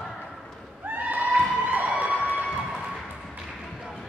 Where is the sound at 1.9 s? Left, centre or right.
Right.